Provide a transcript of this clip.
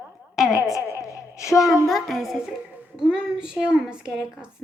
Evet. Şu anda sesim bunun şey olması gerek aslında.